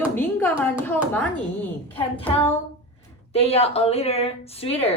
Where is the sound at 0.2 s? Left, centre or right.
Centre.